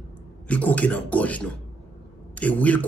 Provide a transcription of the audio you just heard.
Li kwoke nan gòj nou. E wi l.